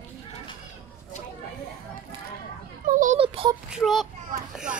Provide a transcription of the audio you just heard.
My lollipop drop.